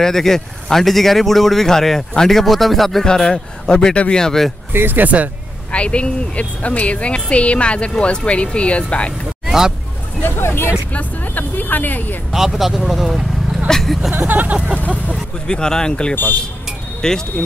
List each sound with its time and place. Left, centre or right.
0.0 s a man's voice: centre
3.1 s a man's voice: centre
4.7 s speech: right
5.0 s a sound: right
5.7 s a woman's voice: left
10.2 s speech: left
10.9 s speech: left
12.3 s a man's voice: centre
13.7 s a man's voice: centre
14.1 s a sound: right
15.4 s a man's voice: centre